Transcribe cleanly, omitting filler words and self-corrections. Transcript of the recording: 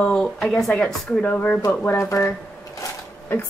I guess I got screwed over, but whatever. It's